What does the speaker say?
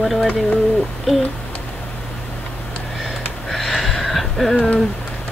What do I do?